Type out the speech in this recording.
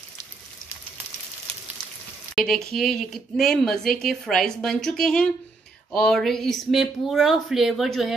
ये देखिए, ये कितने मज़े के फ्राइज़ बन चुके हैं और इसमें पूरा फ्लेवर जो है।